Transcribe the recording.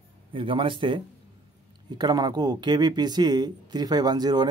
మీరు గమనిస్తే ఇక్కడ మనకు KBPC 3510.